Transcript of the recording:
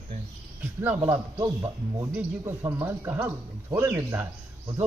कितना बड़ा तो मोदी जी को सम्मान कहाँ थोड़े मिल रहा है। वो तो।